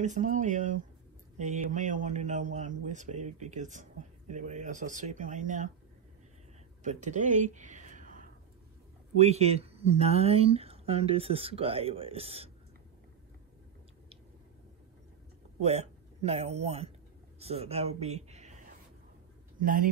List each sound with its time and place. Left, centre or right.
0.0 s a man's voice: right
6.8 s a sound: right
9.2 s speech: centre
15.6 s speech: centre
19.6 s a man's voice: right